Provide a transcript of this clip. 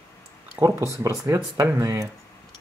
Корпус и браслет стальные.